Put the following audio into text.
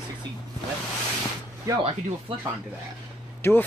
Yo, I could do a flip onto that. Do a